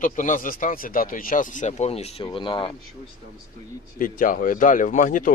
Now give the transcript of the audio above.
Тобто назви станції, дату і час, все повністю вона Щось там стоїть. Підтягує. Далі в магнітолі.